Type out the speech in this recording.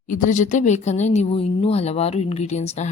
ಇದ್ರ ಜೊತೆ ಬೇಕಂದರೆ ನೀವು ಇನ್ನೂ ಹಲವಾರು ಇಂಗ್ರೀಡಿಯೆಂಟ್ಸ್ನ.